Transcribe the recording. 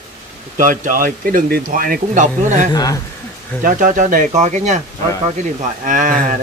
Trời trời, cái đường điện thoại này cũng độc nữa nè. Cho đề coi cái nha. Coi cái điện thoại. À.